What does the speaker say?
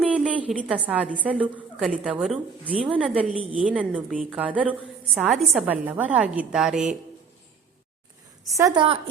ಮೇಲೆ ಹಿಡಿತ ಸಾಧಿಸಲು ಕಲಿತವರು ಜೀವನದಲ್ಲಿ ಏನನ್ನು ಬೇಕಾದರೂ ಸಾಧಿಸಬಲ್ಲವರಾಗಿದ್ದಾರೆ. ಸದಾ.